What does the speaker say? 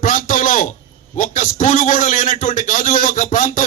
ప్రాంతంలో ఒక్క స్కూలు కూడా లేనటువంటి గాజువాక ప్రాంతం.